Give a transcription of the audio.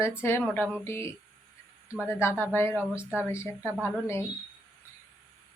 হয়েছে মোটামুটি। তোমাদের দাদা ভাইয়ের অবস্থা বেশি একটা ভালো নেই।